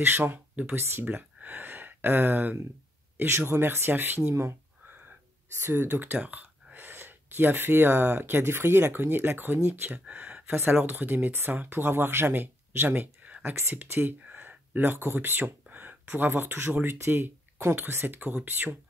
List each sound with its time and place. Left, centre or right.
0.0 s speech: right
1.0 s speech: right
4.3 s speech: right
4.8 s a sound: right
5.6 s speech: right
10.0 s speech: right
13.4 s speech: right
14.2 s a sound: right
16.2 s speech: right